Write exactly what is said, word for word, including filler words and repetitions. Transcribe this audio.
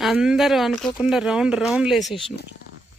అందరూ అనుకోకుండా రౌండ్ రౌండ్లు వేసేసినాం.